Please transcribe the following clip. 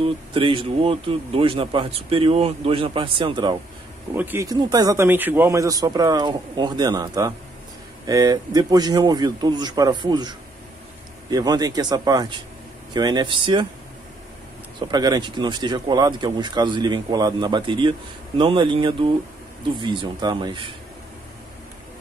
3 do outro, 2 na parte superior, 2 na parte central. Coloquei aqui, não está exatamente igual, mas é só para ordenar, tá? Depois de removido todos os parafusos, levantem aqui essa parte que é o NFC, só para garantir que não esteja colado, que em alguns casos ele vem colado na bateria, não na linha do Vision, tá? Mas